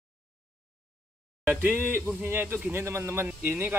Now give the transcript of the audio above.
Jadi fungsinya itu gini teman-teman, ini.